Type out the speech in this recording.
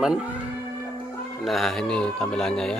Nah, ini tampilannya ya.